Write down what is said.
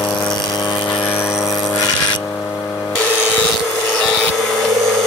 (no speech)